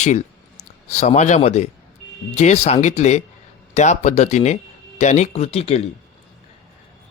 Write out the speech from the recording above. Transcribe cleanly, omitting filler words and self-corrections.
समाजामध्ये जे सांगितले त्या पद्धतीने त्यांनी कृती केली.